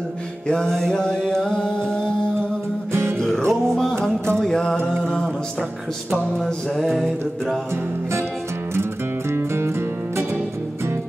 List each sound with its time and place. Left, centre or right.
0.5 s music: centre
2.9 s music: right
3.2 s music: centre
5.0 s a sound: centre
6.3 s mantra: centre
9.3 s music: right